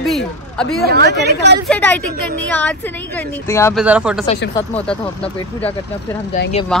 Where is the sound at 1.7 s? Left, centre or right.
Centre.